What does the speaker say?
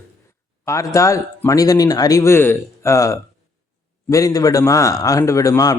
பார்த்தால் மனிதனின் அறிவு விரிந்து விடுமா, அகன்று விடுமா?